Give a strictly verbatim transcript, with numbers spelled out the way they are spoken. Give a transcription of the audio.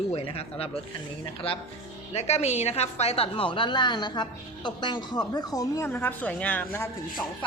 ด้วยนะครับสำหรับรถคันนี้นะครับ และก็มีนะครับไฟตัดหมอกด้านล่างนะครับ ตกแต่งขอบด้วยโครเมียมนะครับ สวยงามนะครับถึงสอง